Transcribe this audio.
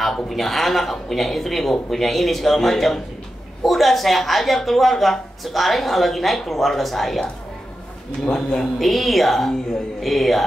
Aku punya anak, aku punya istri, aku punya ini segala macam. Udah saya ajar keluarga. Sekarang yang lagi naik keluarga saya. Keluarga. Iya. Iya.